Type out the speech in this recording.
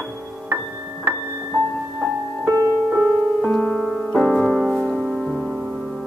(no speech)